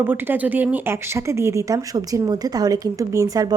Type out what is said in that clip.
বরবটিটা যদি আমি একসাথে দিয়ে দিতাম সবজির মধ্যে, তাহলে কিন্তু বিনস আর